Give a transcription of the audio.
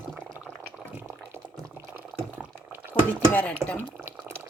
கொதித்து வரட்டும்.